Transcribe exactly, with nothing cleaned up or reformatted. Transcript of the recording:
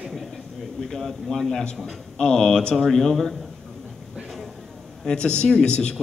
We got one last one. Oh, it's already over? It's a serious.